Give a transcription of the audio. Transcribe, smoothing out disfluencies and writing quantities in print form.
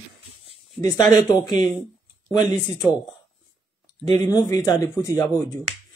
They started talking when Lizzy talk. They remove it and they put Iyabo Ojo.